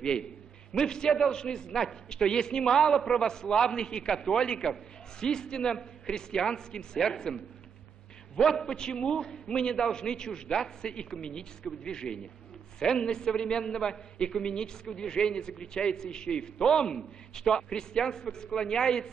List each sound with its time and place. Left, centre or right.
0.0 s a man's voice: left
8.4 s a man's voice: centre